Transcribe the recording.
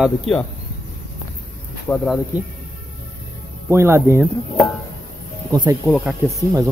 Aqui, ó. Esse quadrado aqui. Põe lá dentro. Você consegue colocar aqui assim, mais ou